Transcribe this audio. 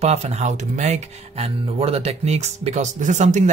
Puff and how to make and what are the techniques, because this is something